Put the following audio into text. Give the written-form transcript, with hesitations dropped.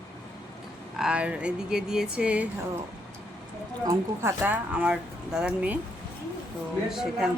আর এদিকে দিয়েছে অঙ্ক খাতা আমার দাদার মেয়ে, তো সেখান।